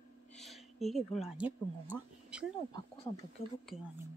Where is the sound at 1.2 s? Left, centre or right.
Centre.